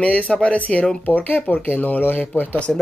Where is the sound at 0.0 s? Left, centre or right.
Left.